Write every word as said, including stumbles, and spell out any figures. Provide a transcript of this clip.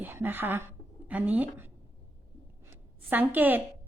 นะคะ อันนี้ สังเกต